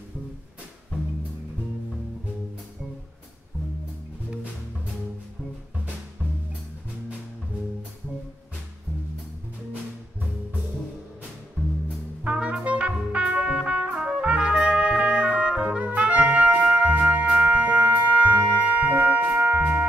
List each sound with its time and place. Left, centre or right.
12.2 s music: right
13.9 s trumpet: centre
15.8 s music: right